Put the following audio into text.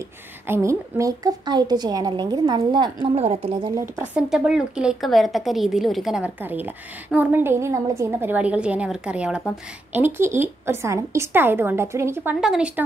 I mean makeup ആയിട്ട് ചെയ്യാൻ, അല്ലെങ്കിൽ നല്ല നമ്മൾ പറയത്തില്ലേ നല്ലൊരു പ്രസൻറ്റബിൾ ലുക്കിലേക്ക് വരത്തക്ക രീതിയിൽ ഒരുക്കാൻ അവർക്കറിയില്ല. നോർമൽ ഡെയിലി നമ്മൾ ചെയ്യുന്ന പരിപാടികൾ ചെയ്യാൻ അവർക്കറിയാവുള്ളൂ. അപ്പം എനിക്ക് ഈ ഒരു സാധനം ഇഷ്ടമായതുകൊണ്ട്, ആക്ച്വലി എനിക്ക് പണ്ടങ്ങനെ ഇഷ്ടം.